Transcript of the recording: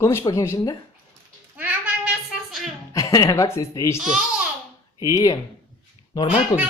Konuş bakayım şimdi. Bak ses değişti. İyiyim. Normal konuş.